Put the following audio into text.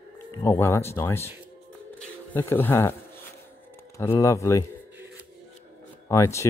Oh wow, that's nice. Look at that. A lovely iTero.